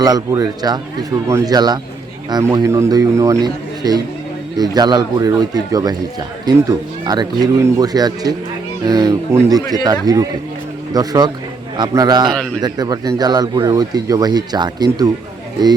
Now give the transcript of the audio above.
জালালপুরের চা, কিশোরগঞ্জ জেলা, মহিনন্দ ইউনিয়নে সেই জালালপুরের ঐতিহ্যবাহী চা। কিন্তু আরেক হিরোইন বসে আছে, ফোন দিচ্ছে তার হিরোকে। দর্শক, আপনারা দেখতে পাচ্ছেন জালালপুরের ঐতিহ্যবাহী চা, কিন্তু এই